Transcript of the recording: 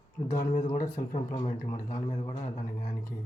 దాని మీద కూడా సెల్ఫ్ ఎంప్లాయ్మెంట్, మరి దాని మీద కూడా దానికి ఆయనకి.